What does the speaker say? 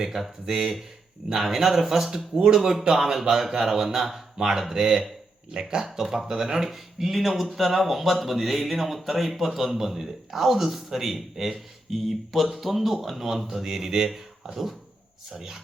ಬೇಕಾಗ್ತದೆ. ನಾವೇನಾದರೂ ಫಸ್ಟ್ ಕೂಡ್ಬಿಟ್ಟು ಆಮೇಲೆ ಭಾಗಾಕಾರವನ್ನು ಮಾಡಿದ್ರೆ ಲೆಕ್ಕ ತಪ್ಪಾಗ್ತದೆ. ನೋಡಿ, ಇಲ್ಲಿನ ಉತ್ತರ 9 ಬಂದಿದೆ, ಇಲ್ಲಿನ ಉತ್ತರ 21 ಬಂದಿದೆ. ಯಾವುದು ಸರಿ ಅಂದರೆ ಈ 21 ಅನ್ನುವಂಥದ್ದು ಏನಿದೆ ಅದು ಸರಿ.